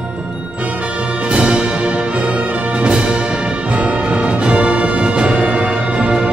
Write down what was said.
(no speech)